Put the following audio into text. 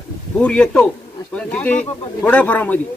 पूर येतो पण किती थोड्याफारामध्ये.